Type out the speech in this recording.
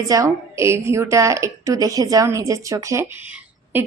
যাও, এই ভিউটা একটু দেখে যাও নিজের চোখে। এই।